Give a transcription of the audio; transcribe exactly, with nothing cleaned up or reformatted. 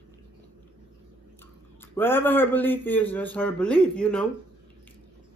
Whatever her belief is, that's her belief, you know.